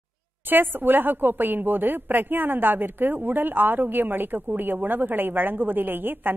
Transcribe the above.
chess உலகக்கோப்பையின் போது பிரக்ஞானந்தாவிற்கு உடல் ஆரோக்கியம் அளிக்கக்கூடிய உணவுகளை வழங்குவதிலேயே தன்